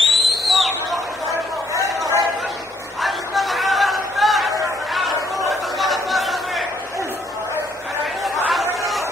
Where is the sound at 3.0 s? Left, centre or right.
Centre.